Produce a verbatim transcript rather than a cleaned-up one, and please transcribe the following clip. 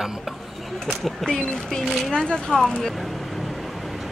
ธีมปีนี้น่าจะทองเยอะ